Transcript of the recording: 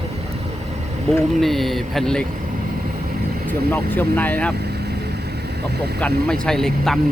บูมนี่แผ่นเหล็ก เชื่อมนอกเชื่อมในนะครับ ก็ป้องกันไม่ใช่เหล็กตัน